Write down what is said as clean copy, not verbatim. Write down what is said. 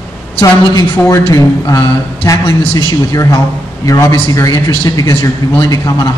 So I'm looking forward to tackling this issue with your help. You're obviously very interested because you're willing to come on a